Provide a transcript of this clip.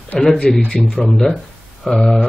Energy reaching from the